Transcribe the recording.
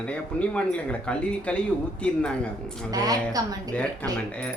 நிறைய புண்ணியவான்கள் எங்களை கழுவி கழுவி ஊற்றிருந்தாங்க. Bad comment. Bad comment.